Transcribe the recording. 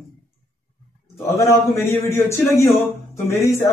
तो अगर आपको मेरी ये वीडियो अच्छी लगी हो तो मेरी इस